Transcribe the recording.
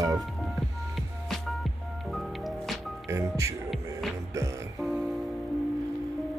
And chill, man. I'm done.